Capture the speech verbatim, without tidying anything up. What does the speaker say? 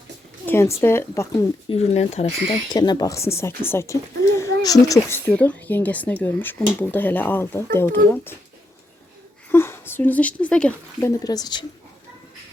Kendisi de bakım ürünlerin tarafında kendine baksın sakin sakin. Şunu çok istiyordu. Yengesine görmüş. Bunu buldu hele aldı. Deodorant. Hah, suyunuzu içtiniz de gel. Ben de biraz içeyim.